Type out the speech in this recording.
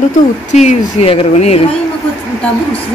To uthi usi agar goni.